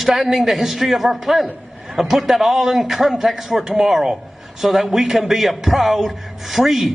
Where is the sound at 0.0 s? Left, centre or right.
Centre.